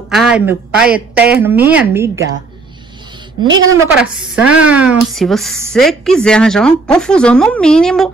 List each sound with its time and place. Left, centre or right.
0.1 s speech: centre
3.4 s a woman's voice: right
3.8 s speech: centre